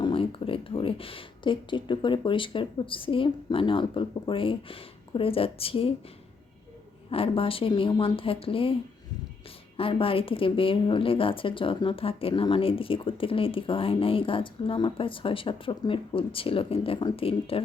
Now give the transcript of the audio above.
সময় করে ধরে। তো একটু একটু করে পরিষ্কার করছি, মানে অল্প অল্প করে করে যাচ্ছি। আর বাসায় মেহমান থাকলে আর বাড়ি থেকে বের হলে গাছের যত্ন থাকে না, মানে এদিকে করতে গেলে এদিকে হয় না। এই গাছগুলো আমার প্রায় 6-7 রকমের ফুল ছিল, কিন্তু এখন 3টার।